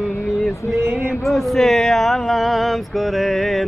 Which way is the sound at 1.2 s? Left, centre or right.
Centre.